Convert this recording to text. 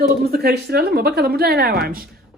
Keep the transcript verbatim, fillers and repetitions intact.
Dolabımızı karıştıralım mı? Bakalım burada neler varmış.